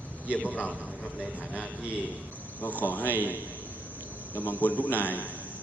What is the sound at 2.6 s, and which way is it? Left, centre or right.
Speech, left.